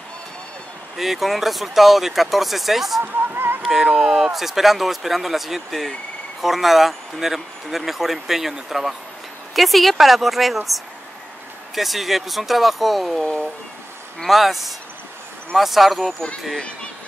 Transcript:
Con un resultado de 14-6, pero pues, esperando en la siguiente jornada tener mejor empeño en el trabajo. ¿Qué sigue para Borregos? ¿Qué sigue? Pues un trabajo más arduo porque